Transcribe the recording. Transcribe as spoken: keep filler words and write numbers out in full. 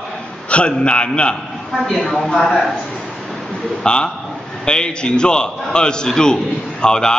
很难呐、啊。快点啊，王八蛋！啊，A，请坐，二十度，好答。